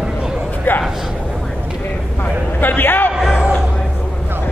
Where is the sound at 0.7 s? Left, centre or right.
Left.